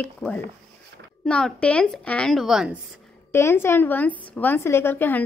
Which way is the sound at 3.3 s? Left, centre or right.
Left.